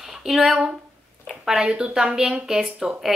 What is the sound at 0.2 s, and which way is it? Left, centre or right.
Speech, centre.